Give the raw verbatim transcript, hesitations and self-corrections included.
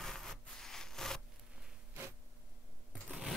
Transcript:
(no speech)